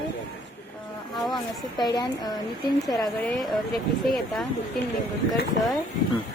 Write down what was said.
हांव हांगासर पेड्यान नितीन सरा कडेन प्रॅक्टिसेक येता, नितीन लिंगुडकर सर.